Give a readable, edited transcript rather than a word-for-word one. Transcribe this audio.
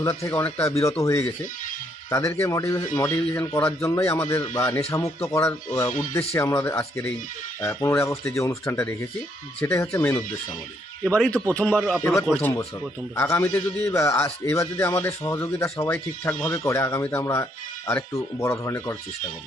খেলাধুলার থেকে অনেকটা বিরত হয়ে গেছে। তাদেরকে মোটিভেশন করার জন্যই আমাদের বা নেশামুক্ত করার উদ্দেশ্যে আমরা আজকের এই 15ই আগস্টে যে অনুষ্ঠানটা রেখেছি, সেটাই হচ্ছে মেন উদ্দেশ্য আমাদের। এবারেই তো প্রথমবার আপনারা করছেন। এবার প্রথম বছর। প্রথম বছর। আগামীতে যদি এবার যদি আমাদের সহযোগিতা সবাই ঠিকঠাকভাবে করে, আগামীতে আমরা আরেকটু বড় ধরনের করার চেষ্টা করব।